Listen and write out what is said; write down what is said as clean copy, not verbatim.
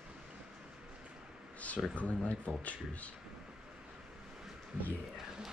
Circling like vultures. Yeah.